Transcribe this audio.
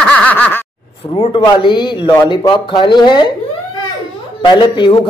Fruit वाली lollipop खानी है? पहले पीहू।